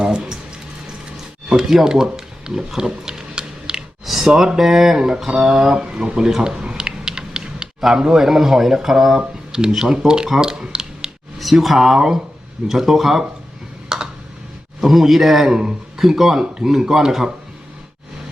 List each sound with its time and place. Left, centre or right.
0.0 s a sound: centre
4.0 s speech: centre
6.4 s typing: centre
7.9 s speech: centre
9.1 s speech: centre
10.4 s a sound: centre
11.3 s speech: centre
13.9 s computer keyboard: centre
14.8 s a man's voice: centre